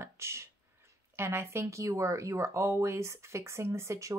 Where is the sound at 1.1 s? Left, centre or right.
Right.